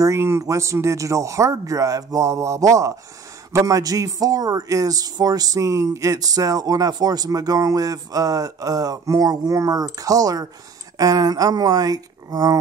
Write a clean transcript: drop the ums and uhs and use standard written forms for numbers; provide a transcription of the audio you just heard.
Green Western Digital hard drive, blah, blah, blah. But my G4 is forcing itself, well, not forcing, but going with a more warmer color. And I'm like, I don't